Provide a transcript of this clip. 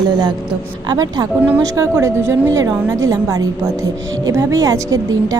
লাগতো। আবার ঠাকুর নমস্কার করে দুজন মিলে রওনা দিলাম বাড়ির পথে। এভাবেই আজকের দিনটা।